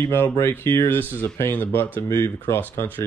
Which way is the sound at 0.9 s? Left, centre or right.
Left.